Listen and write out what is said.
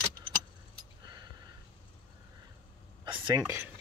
I think.